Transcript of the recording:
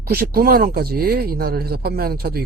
99만원까지 인하를 해서 판매하는 차도.